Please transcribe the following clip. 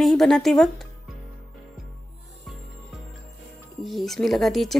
ही बनाते वक्त। ये इसमें लगा दिए।